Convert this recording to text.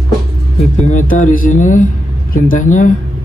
WP meta di sini perintahnya.